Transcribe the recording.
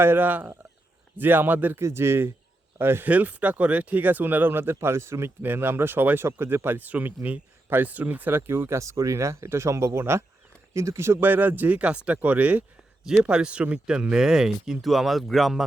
ভাইরা যে আমাদেরকে যে হেল্পটা করে, ঠিক আছে, ওনারা ওনাদের পারিশ্রমিক নেন, আমরা সবাই সব কাজে পারিশ্রমিক নিই, পারিশ্রমিক ছাড়া কেউ কাজ করি না, এটা সম্ভব না। কিন্তু কৃষক ভাইরা যেই কাজটা করে, যে পারিশ্রমিকটা নেয়, কিন্তু আমার গ্রাম।